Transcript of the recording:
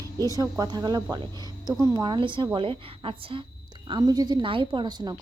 এসব কথাগুলো বলে। তখন মোনালিসা বলে, আচ্ছা আমি যদি নাই পড়াশোনা।